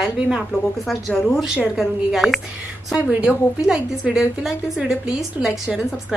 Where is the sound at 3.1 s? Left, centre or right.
Centre.